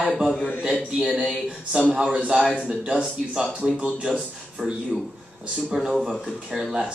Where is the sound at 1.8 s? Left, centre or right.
Right.